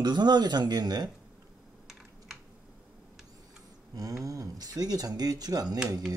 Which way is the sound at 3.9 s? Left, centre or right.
Right.